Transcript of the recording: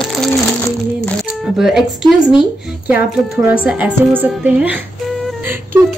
अब excuse me, क्या आप लोग थोड़ा सा ऐसे हो सकते हैं? क्योंकि।